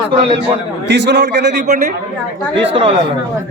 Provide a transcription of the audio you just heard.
తీసుకున్న వాళ్ళు కింద దిగిపోండి. తీసుకున్న వాళ్ళు.